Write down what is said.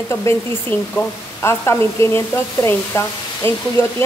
1525 hasta 1530, en cuyo tiempo.